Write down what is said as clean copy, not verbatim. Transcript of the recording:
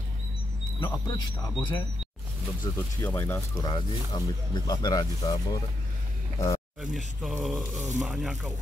No a proč v Táboře? Dobře točí a mají nás to rádi a my máme rádi Tábor. Město má nějakou